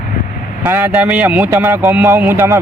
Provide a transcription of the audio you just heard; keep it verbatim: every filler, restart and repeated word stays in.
હા, તમે યાર, હું તમારા ગામમાં આવું, હું તમારા.